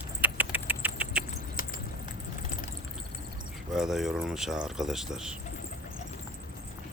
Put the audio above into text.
Bayağı da yorulmuş ha arkadaşlar.